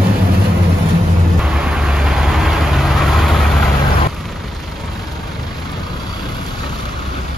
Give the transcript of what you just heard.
(no speech)